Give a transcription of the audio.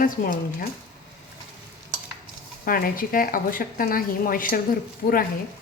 मळून घ्या, पाण्याची काय आवश्यकता नाही, मॉइश्चर भरपूर आहे.